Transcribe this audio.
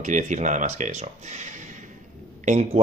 Quiere decir nada más que eso. En